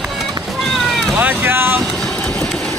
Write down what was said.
Watch out!